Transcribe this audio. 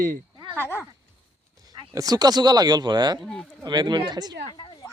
সুকা সুকা লাগে অল্প। হ্যাঁ, আমি একদিন খাইছি।